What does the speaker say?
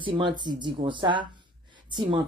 Ti manti di konsa, ti manti.